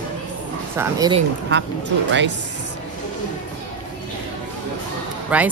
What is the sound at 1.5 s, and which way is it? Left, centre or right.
Speech, right.